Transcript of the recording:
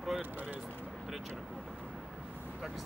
Projekta Reznika, Treće Republike. Takvi.